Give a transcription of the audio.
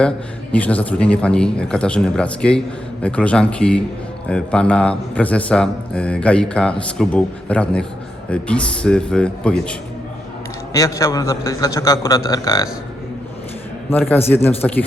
Niż na zatrudnienie pani Katarzyny Brackiej, koleżanki pana prezesa Gaika z klubu radnych PiS w powiecie. Ja chciałbym zapytać, dlaczego akurat RKS? No, RKS jest jednym z takich